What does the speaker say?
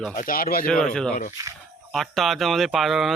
আচ্ছা, 8 বাজে। ছেড়ে দাও, ছেড়ে দাও। 8টা 8 আমাদের পায়রা।